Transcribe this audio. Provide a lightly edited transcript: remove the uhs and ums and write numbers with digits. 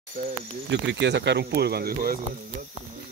Yo creí que iba a sacar un puro cuando dijo eso.